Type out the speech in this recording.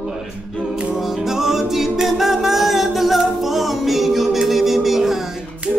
For I know deep in my mind the love for me you'll be leaving behind.